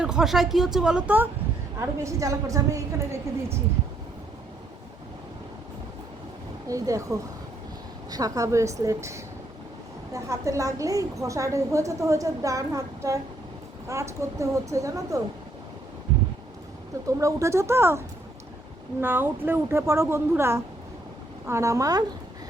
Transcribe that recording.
ঘষায় কি হচ্ছে বলো তো, আরও বেশি জ্বালা করছে। আমি এখানে রেখে দিয়েছি। এই দেখো শাখা ব্রেসলেট, হাতে লাগলেই ঘষাটা হয়েছে তো হয়েছে, ডান হাতটা কাজ করতে হচ্ছে জানো তো। তো তোমরা উঠেছো তো? না উঠলে উঠে পড়ো বন্ধুরা। আর আমার